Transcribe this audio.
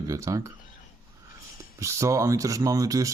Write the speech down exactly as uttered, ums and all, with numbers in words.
Tak? Wiesz co, a mi też mamy tu jeszcze.